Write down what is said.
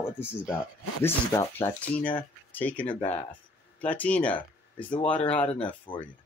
What this is about. This is about Platina taking a bath. Platina, is the water hot enough for you?